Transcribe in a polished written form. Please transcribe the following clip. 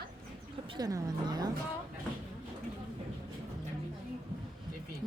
커피가 나왔네요.